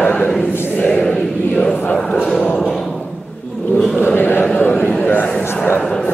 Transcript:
Del mistero di Dio fatto uomo. Tutto nella tua vita è stato.